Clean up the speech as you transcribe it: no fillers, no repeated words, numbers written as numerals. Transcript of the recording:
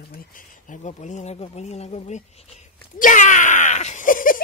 Largou a bolinha, largou a bolinha, largou a bolinha. Yeah!